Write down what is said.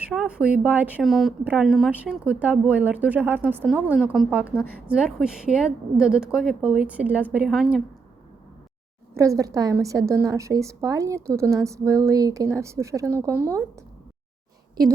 Шафу і бачимо пральну машинку та бойлер. Дуже гарно встановлено, компактно. Зверху ще додаткові полиці для зберігання. Розвертаємося до нашої спальні. Тут у нас великий на всю ширину комод. І